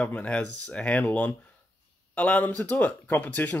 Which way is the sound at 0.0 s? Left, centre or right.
Centre.